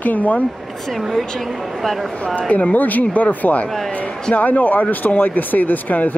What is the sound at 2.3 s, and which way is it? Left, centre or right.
Speech, left.